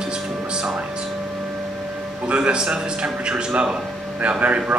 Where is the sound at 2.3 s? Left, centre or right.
Right.